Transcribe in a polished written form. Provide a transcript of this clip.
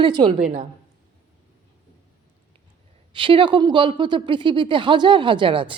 চলবে না। সেরকম গল্প তো পৃথিবীতে হাজার হাজার আছে।